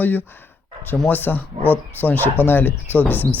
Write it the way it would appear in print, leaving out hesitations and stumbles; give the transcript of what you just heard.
Вчимося. От сонячні панелі 580.